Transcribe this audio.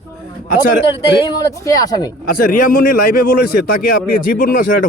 আচ্ছা, তদন্তের এই মামলা কে আসামি? আচ্ছা, রিয়ামণি লাইভে বলেছে তাকে আপনি জীবন নাশের একটা।